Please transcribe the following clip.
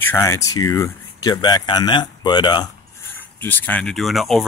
Try to get back on that, but just kind of doing an